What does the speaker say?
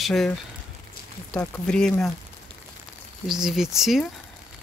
Так, время с 9.